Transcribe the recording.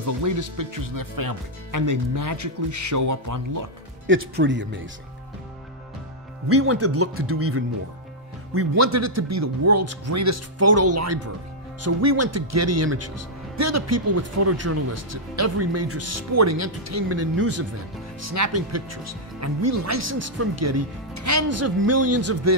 The latest pictures of their family, and they magically show up on Lookk. It's pretty amazing. We wanted Lookk to do even more. We wanted it to be the world's greatest photo library. So we went to Getty Images. They're the people with photojournalists at every major sporting, entertainment, and news event, snapping pictures. And we licensed from Getty tens of millions of their